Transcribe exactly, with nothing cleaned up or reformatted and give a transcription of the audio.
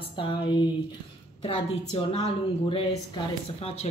Asta e tradițional unguresc, care se face.